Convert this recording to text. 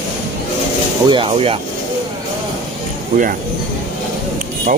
好嘢，好嘢，好嘢。好。